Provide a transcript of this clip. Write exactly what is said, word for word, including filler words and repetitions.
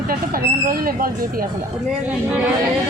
పదిహేను రోజులు ఇవ్వాలి డ్యూటీ అసలు. లేదండి.